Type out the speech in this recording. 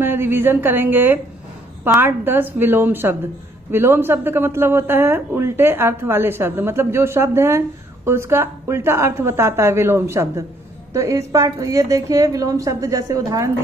में रिवीजन करेंगे पार्ट 10 विलोम शब्द। विलोम शब्द का मतलब होता है उल्टे अर्थ वाले शब्द, मतलब जो शब्द है उसका उल्टा अर्थ बताता है विलोम शब्द। तो इस पार्ट ये देखिए विलोम शब्द जैसे उदाहरण।